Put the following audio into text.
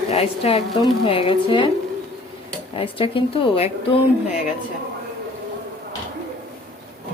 রাইসটা একদম হয়ে গেছে, রাইসটা কিন্তু একদম হয়ে গেছে।